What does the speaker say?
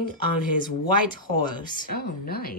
On his white horse. Oh, nice.